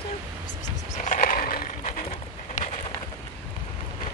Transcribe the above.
Down.